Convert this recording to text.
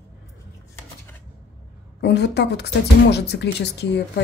Он вот так вот, кстати, может циклически.